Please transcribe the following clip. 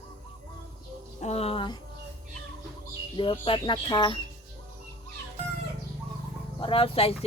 เดี๋ยวแป๊บนะคะ พอเราใส่